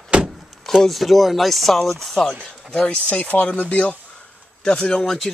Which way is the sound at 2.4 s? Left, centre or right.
Left.